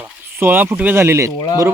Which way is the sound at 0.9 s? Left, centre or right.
Right.